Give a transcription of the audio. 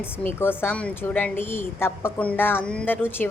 మీకోసం చూడండి తప్పకుండా అందరూ.